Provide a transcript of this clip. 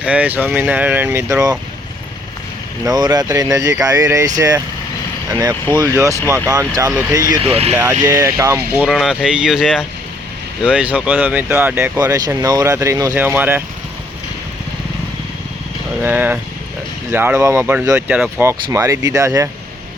જય સ્વામિનારાયણ મિત્રો, નવરાત્રિ નજીક આવી રહી છે અને ફૂલ જોશમાં કામ ચાલુ થઈ ગયું હતું, એટલે આજે કામ પૂર્ણ થઈ ગયું છે. જોઈ શકો છો મિત્રો, આ ડેકોરેશન નવરાત્રિનું છે અમારે. અને ઝાડવામાં પણ જો અત્યારે ફોક્સ મારી દીધા છે.